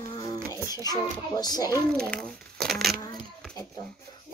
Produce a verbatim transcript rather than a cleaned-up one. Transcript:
Uh, isa-show ko po sa inyo. Uh, ito.